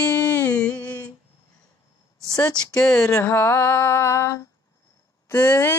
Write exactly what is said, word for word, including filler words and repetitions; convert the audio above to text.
सच कह रहा।